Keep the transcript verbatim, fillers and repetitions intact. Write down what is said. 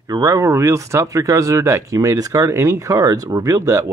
Your rival reveals the top three cards of their deck. You may discard any cards revealed that way.